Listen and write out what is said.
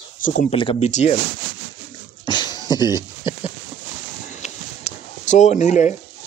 So kumpeleka BTL, so ni ile.